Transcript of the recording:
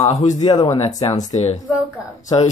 Who's the other one that's downstairs? Rocco. So